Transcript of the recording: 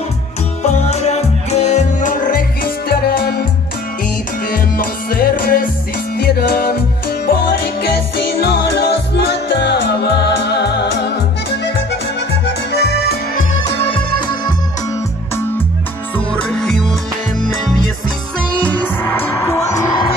Para que lo registraran y que no se resistieran, porque si no los mataban. Surgió un M16 cuando